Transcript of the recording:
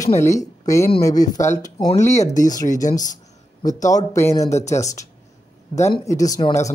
Occasionally, pain may be felt only at these regions without pain in the chest. Then it is known as